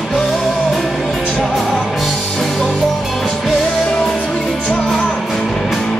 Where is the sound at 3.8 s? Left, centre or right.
Centre.